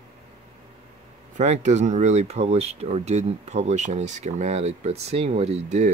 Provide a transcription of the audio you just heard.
Frank doesn't really publish or didn't publish any schematic, but seeing what he did,